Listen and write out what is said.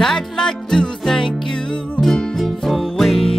I'd like to thank you for waiting.